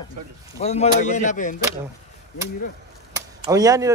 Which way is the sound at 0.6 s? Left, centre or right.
Centre.